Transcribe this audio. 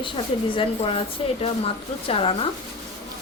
সাথে ডিজাইন করা আছে। এটা মাত্র 4 আনা।